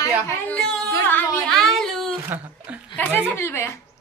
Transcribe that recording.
Hello, आम्ही आलो. कशा स्वप्नील भैया?